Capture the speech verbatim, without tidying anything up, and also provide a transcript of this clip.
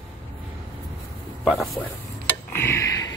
Para afuera.